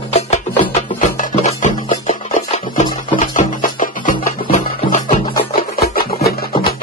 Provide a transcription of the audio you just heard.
(no speech)